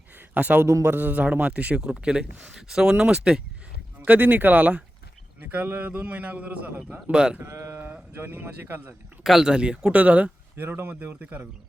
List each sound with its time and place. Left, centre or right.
0.3 s a man's voice: right
4.0 s a man's voice: right
7.1 s speech: centre
7.4 s speech: right
8.1 s a man's voice: right
9.2 s speech: centre
9.5 s speech: centre
9.9 s a man's voice: right
10.6 s a man's voice: right